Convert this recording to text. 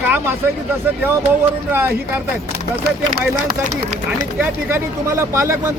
काम असं की जसं देवाभाऊवरून ही करतायत तसं ते महिलांसाठी आणि त्या ठिकाणी तुम्हाला पालकमंत्री.